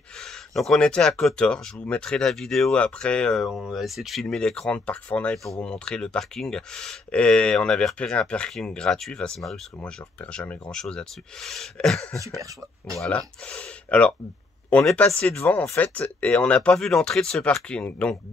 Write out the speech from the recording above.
Donc on était à Kotor, je vous mettrai la vidéo après, on va essayer de filmer l'écran de Park4Night pour vous montrer le parking. Et on avait repéré un parking gratuit, enfin c'est marrant parce que moi je repère jamais grand chose là-dessus. Super choix. Voilà. Alors, on est passé devant en fait et on n'a pas vu l'entrée de ce parking. Donc